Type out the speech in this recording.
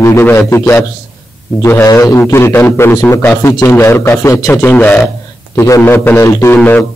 Video बनाई थी कि आप जो है इनकी रिटर्न पॉलिसी में काफ़ी चेंज आया और काफ़ी अच्छा चेंज आया, ठीक है। No penalty, no.